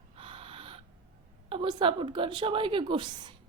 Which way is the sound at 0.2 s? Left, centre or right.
Centre.